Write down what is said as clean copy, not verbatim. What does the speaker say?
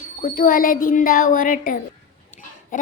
ಕುತೂಹಲದಿಂದ ಹೊರಟರು.